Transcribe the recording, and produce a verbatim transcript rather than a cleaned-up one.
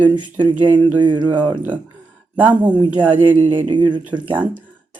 Dönüştüreceğini duyuruyordu. Ben bu mücadeleleri yürütürken.